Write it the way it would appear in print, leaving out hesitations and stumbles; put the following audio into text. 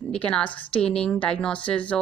They can ask staining, diagnosis.